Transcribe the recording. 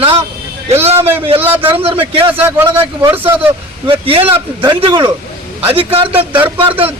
ಎಲ್ಲ ಧರ್ಮದ ಮೇಲೆ ಕೇಸ್ ಹಾಕಿ ಒಳಗಾಕಿ ಹೊಡ್ಸೋದು. ಇವತ್ತು ಏನ ದಂಧೆಗಳು ಅಧಿಕಾರದಲ್ಲಿ ದರ್ಬಾರ್ದಲ್ಲಿ.